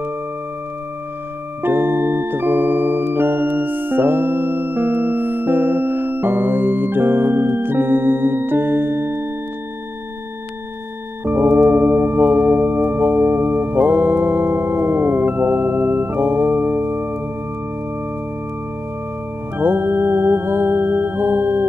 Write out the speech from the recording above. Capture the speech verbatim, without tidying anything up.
Don't wanna suffer, I don't need it. Ho, ho, ho, ho, ho, ho. Ho, ho, ho.